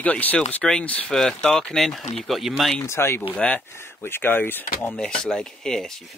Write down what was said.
You've got your silver screens for darkening, and you've got your main table there, which goes on this leg here, so you can